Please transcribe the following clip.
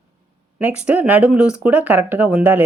Next నడుం loose కూడా కరెక్ట్గా ఉందా లేదా.